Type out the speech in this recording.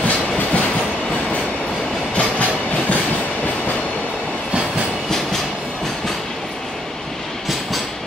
(no speech)